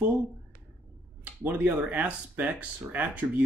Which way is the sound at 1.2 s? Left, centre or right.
Centre.